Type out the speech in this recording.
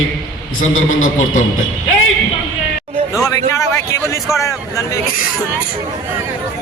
ఈ సందర్భంగా కోరుతూ ఉంటాయి. నువ్వు పెట్టినాడా? కేబుల్ తీసుకోవడం దాని.